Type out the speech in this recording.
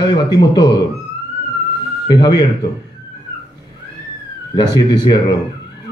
Debatimos todo. Es abierto. Las 7 y cierro.